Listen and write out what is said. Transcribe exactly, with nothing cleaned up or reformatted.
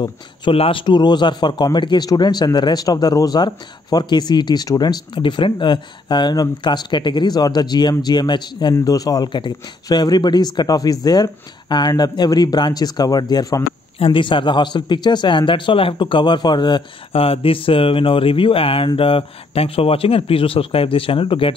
So last two rows are for COMEDK students and the rest of the rows are for K C E T students, different uh, uh, you know, caste categories or the G M, G M H and those all categories. So everybody's cutoff is there and uh, every branch is covered there from. And these are the hostel pictures, and that's all I have to cover for uh, uh, this uh, you know review. And uh, thanks for watching, and please do subscribe this channel to get